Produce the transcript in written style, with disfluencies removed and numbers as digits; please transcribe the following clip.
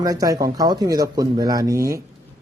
ในใจของเขาที่มีต่อคุณเวลานี้